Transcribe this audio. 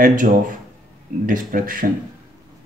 Edge of Destruction.